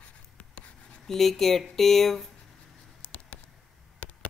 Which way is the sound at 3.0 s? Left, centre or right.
Left.